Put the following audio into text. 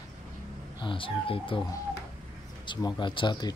Nah, seperti itu. Semoga aja.